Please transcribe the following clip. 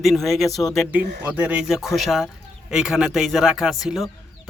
দিন হয়ে গেছে ওদের ডিম, ওদের এই যে খোসা এইখানেতে এই যে রাখা ছিল।